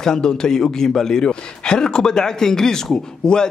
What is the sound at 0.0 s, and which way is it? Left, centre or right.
A man's voice, centre.